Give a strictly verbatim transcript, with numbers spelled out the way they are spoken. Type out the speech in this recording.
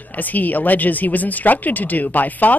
As he alleges he was instructed to do by father.